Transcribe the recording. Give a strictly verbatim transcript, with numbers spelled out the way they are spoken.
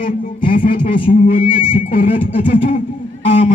ተፈጥሮ ሲወለድ ሲቆረጥ እትብቱ።